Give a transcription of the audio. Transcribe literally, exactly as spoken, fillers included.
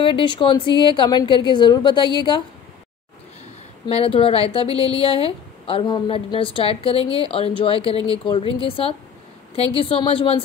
Dish कौन सी है, comment करके ज़रूर बताइएगा। मैंने थोड़ा रायता भी ले लिया है और हम अपना डिनर स्टार्ट करेंगे और इन्जॉय करेंगे कोल्ड ड्रिंक के साथ। Thank you so much once.